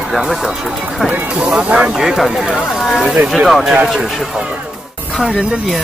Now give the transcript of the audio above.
2个小时去看一看，感觉感觉，知道这个城市好不好。看人的脸。